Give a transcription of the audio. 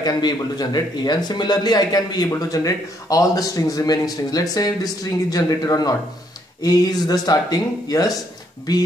Can be able to generate A, and similarly I can be able to generate all the strings, remaining strings. Let's say this string is generated or not. A is the starting, yes. B.